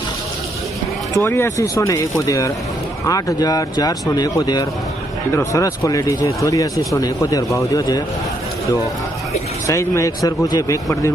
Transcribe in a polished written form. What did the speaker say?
8471, 8471. મિત્રો, સરસ ક્વોલિટી છે. 8471 ભાવ થયો છે. જો, સાઈઝમાં એક સરખું છે, પેક.